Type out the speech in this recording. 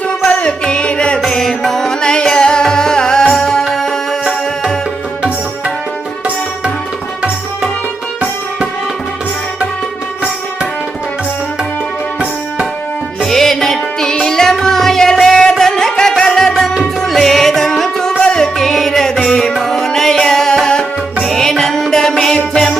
బల్కీరదేమోనయ. లేనట్టీల మాయ లేదనక కలదంచు లేదంచు బల్కీరదేమోనయ. మేనంద మేధ్యం.